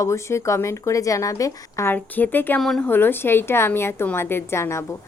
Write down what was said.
অবশ্যই কমেন্ট করে জানাবে, আর খেতে কেমন হলো সেইটা আমি আর তোমাদের জানাবো।